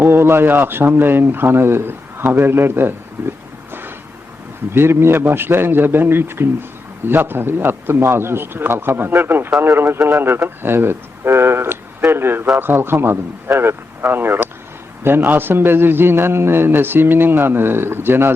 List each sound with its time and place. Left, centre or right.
0.0 s a man's voice: right